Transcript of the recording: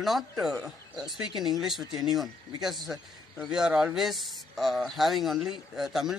Not speak in English with anyone because we are always having only Tamil.